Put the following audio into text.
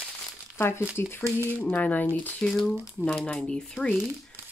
553, 992, 993.